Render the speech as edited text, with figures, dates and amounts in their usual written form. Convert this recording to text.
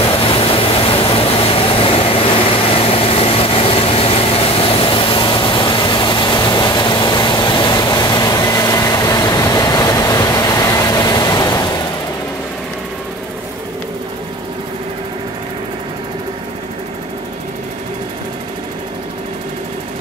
(no speech)